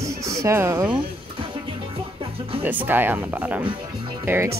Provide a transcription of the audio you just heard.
So this guy on the bottom. Very excited.